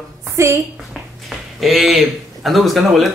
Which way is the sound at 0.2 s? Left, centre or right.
Right.